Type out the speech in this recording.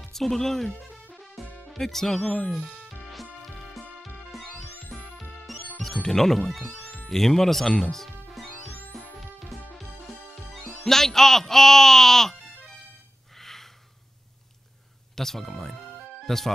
Zauberei. Hexerei. Jetzt kommt hier noch eine Wolke. Eben war das anders. Nein! Oh! Oh! Das war gemein. Das war